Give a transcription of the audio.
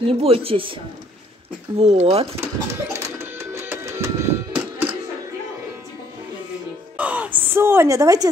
Не бойтесь. Вот. Соня, давайте.